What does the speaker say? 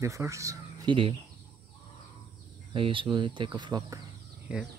The first video, I usually take a vlog here.